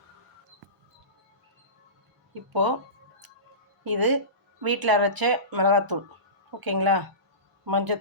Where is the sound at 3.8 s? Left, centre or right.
Right.